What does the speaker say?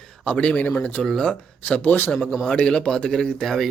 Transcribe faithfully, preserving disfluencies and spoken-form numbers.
அப்படியே மெயின்டைன் பண்ண சொல்லலாம். சப்போஸ் நமக்கு மாடுகளை பார்த்துக்கிறதுக்கு தேவை.